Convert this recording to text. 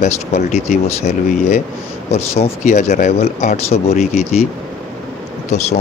Best quality थी वो cell हुई है। और सौंफ की आज अराइवल 800 बोरी की थी, तो सौंफ।